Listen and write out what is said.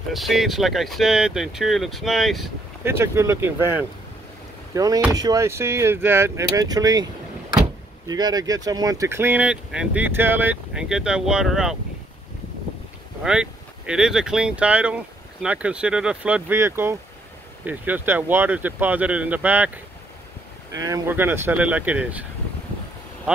The seats, like I said, the interior looks nice. It's a good looking van. The only issue I see is that eventually you got to get someone to clean it and detail it and get that water out. All right, it is a clean title. It's not considered a flood vehicle. It's just that water is deposited in the back, and we're going to sell it like it is.